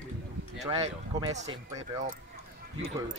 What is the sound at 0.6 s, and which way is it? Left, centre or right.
Speech, centre.